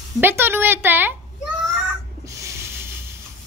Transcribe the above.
Betonujete? Jo.